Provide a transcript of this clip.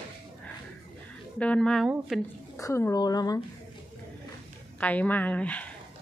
เดินมาเป็นครึ่งโลแล้วมั้ง ไกลมากเลย